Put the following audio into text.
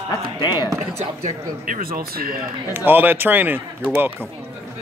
That's a dad. It's objective. It results. All that training, you're welcome.